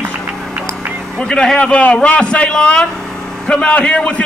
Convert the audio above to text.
We're going to have Ross Alon come out here with his.